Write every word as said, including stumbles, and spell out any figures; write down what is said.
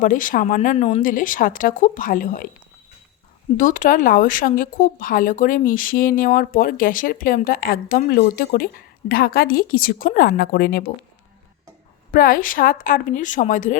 পরে সামান্য নুন দিলে স্বাদটা খুব ভালো হয়। দুধটা লাউয়ের সঙ্গে খুব ভালো করে মিশিয়ে নেওয়ার পর গ্যাসের ফ্লেমটা একদম লোতে করে ঢাকা দিয়ে কিছুক্ষণ রান্না করে নেব। প্রায় সাত আট মিনিট সময় ধরে।